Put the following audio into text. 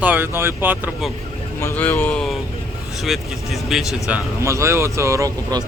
Ставлю новий патрубок, можливо, швидкість і збільшиться, а можливо, цього року просто.